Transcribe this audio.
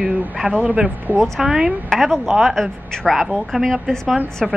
Have a little bit of pool time. I have a lot of travel coming up this month, so for